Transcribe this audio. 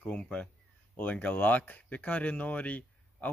Scumpe, lângă lac pe care norii.